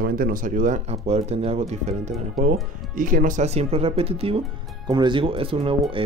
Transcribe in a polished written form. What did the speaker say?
Nos ayudan a poder tener algo diferente en el juego y que no sea siempre repetitivo. Como les digo, es un nuevo